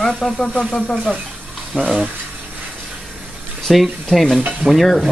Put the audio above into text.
Up, up, up, up, up, up, up. Uh-oh. See, Taemin, when you're